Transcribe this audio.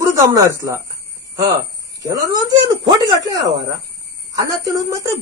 ಗಮನ ಹರಿಸ್ಲ. ಕೆಲವರು ಅಂದ್ರೆ ಏನು ಕೋಟಿಗಟ್ಟಲೆ ವ್ಯವಹಾರ, ಅನ್ನ ತಿನ್ನೋದು ಮಾತ್ರ.